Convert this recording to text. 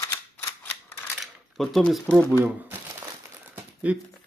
Потом испробуем. І.